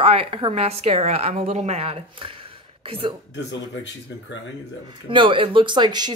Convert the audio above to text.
Her mascara, I'm a little mad. Does it look like she's been crying? Is that what's going on? No, it looks like she's